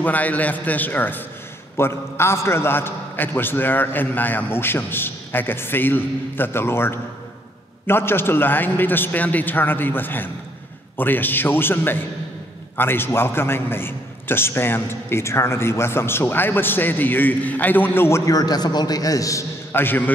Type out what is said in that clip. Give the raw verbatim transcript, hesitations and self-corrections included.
When I left this earth. But after that, it was there in my emotions. I could feel that the Lord, not just allowing me to spend eternity with Him, but He has chosen me and He's welcoming me to spend eternity with Him. So I would say to you, I don't know what your difficulty is as you move.